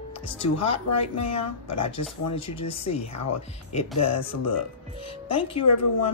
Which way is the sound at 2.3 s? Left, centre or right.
Centre.